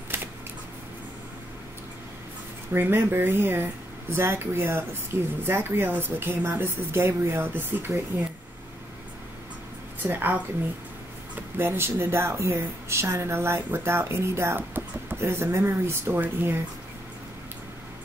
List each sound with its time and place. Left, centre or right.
0.1 s a sound: right
2.7 s a woman's voice: right
10.0 s a woman's voice: right